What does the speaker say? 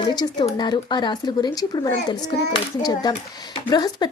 తెలియజేస్తూ ఉన్నారు. ఆ రాశుల గురించి ఇప్పుడు మనం తెలుసుకునే ప్రయత్నం చేద్దాం. బృహస్పతి.